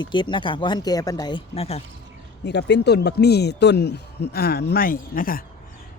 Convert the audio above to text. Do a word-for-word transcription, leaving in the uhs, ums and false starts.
เก็บนะคะว่าท่านแก่ปานใดนะคะ นี่ก็เป็นต้นบักมี่ต้นอ่าไม้นะคะ